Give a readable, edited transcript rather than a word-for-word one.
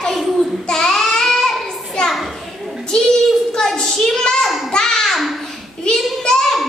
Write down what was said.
Терся, дівка чи мадам, він не.